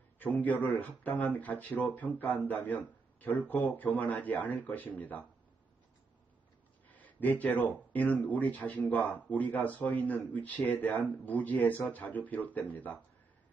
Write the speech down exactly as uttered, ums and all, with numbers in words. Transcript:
종교를 합당한 가치로 평가한다면 결코 교만하지 않을 것입니다. 넷째로, 이는 우리 자신과 우리가 서 있는 위치에 대한 무지에서 자주 비롯됩니다.